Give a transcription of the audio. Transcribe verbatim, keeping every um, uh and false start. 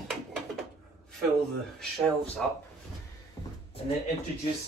Fill the shelves up and then introduce